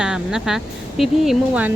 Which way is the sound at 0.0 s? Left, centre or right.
Centre.